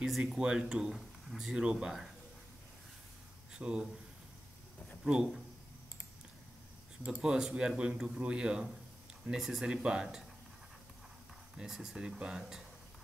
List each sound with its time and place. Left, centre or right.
0.0 s speech: centre
3.5 s speech: centre
5.0 s speech: centre
7.1 s speech: centre
11.5 s speech: centre